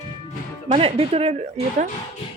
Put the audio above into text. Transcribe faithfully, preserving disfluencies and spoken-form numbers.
মানে ভিতরের ইয়েটা।